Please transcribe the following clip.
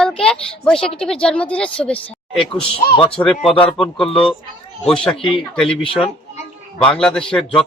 সকলকে বৈশাখী টিভির জন্মদিনের শুভেচ্ছা। 21 বছরে পদার্পণ করলো বৈশাখী টেলিভিশন। বাংলাদেশের যত